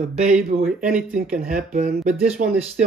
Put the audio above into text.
Baby, anything can happen. But this one is still